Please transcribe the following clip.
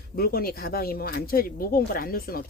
물건이 가방이 뭐 안 쳐지 무거운 걸 안 넣을 수는 없.